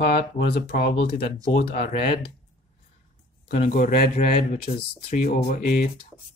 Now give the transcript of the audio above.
Part, what is the probability that both are red? I'm going to go red, red, which is 3 over 8.